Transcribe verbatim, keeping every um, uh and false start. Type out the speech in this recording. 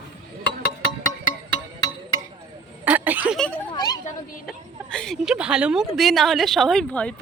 একটু ভালো মুখ দে, না হলে সবাই ভয়।